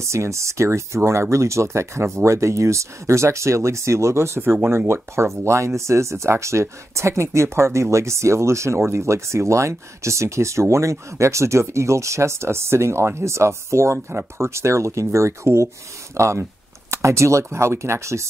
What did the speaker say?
And scary throne. I really do like that kind of red they use. There's actually a Legacy logo, so if you're wondering what part of line this is, it's actually technically a part of the Legacy Evolution or the Legacy line, just in case you're wondering. We actually do have Eagle Chest sitting on his forearm, kind of perched there, looking very cool. I do like how we can actually